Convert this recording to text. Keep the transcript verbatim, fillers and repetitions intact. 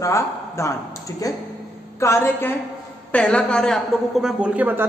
प्रावधान, ठीक है। कार्य क्या है? पहला कार्य आप लोगों को मैं बोल के बता।